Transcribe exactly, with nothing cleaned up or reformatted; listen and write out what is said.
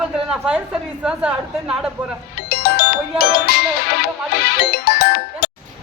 நான் fire service தான் sir அடுத்து நாட போகிறேன். பொய்யாவே மாட்டிக்கிட்டு.